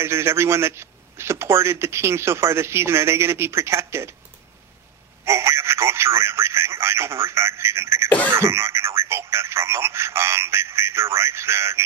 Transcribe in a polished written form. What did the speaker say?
Everyone that's supported the team so far this season, are they going to be protected? Well, we have to go through everything. I know for a fact season ticket holders, I'm not going to revoke that from them. They've paid their rights.